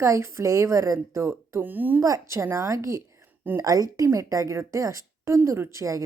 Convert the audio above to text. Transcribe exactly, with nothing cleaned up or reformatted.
Flavour ಅಂತೂ ತುಂಬ ಚೆನ್ನಾಗಿ ಅಲ್ಟಿಮೇಟ್ ಆಗಿರುತ್ತೆ, ಅಷ್ಟೊಂದು ರುಚಿಯಾಗಿ.